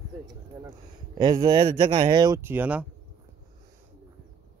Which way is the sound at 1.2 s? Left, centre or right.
Centre.